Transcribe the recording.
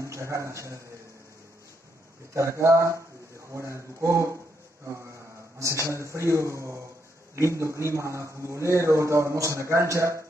Muchas ganas ya de estar acá, de jugar en el Ducó, más allá del frío, lindo clima futbolero, estaba hermosa la cancha.